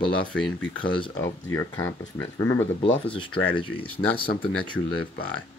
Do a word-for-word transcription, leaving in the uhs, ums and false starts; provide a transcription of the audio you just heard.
Bluffing because of your accomplishments. Remember, the bluff is a strategy. It's not something that you live by.